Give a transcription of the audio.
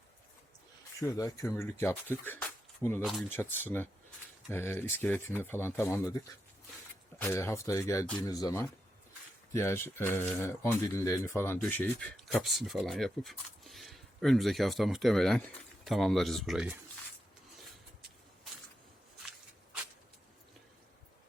Şurada kömürlük yaptık. Bunu da bugün çatısını, iskeletini falan tamamladık. Haftaya geldiğimiz zaman diğer 10 dilimlerini falan döşeyip kapısını falan yapıp önümüzdeki hafta muhtemelen tamamlarız burayı.